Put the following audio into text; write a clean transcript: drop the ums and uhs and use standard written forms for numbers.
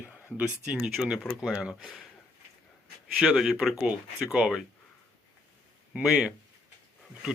До стін нічого не проклеєно. Ще такий прикол цікавий. Ми тут.